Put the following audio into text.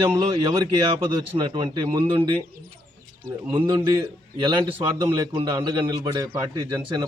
సమాజంలో ఎవరికి ఏ ఆపద వచ్చినటువంటి ముందుండి ఎలాంటి స్వార్థం లేకుండా అండగా నిలబడే పార్టీ జనసేన.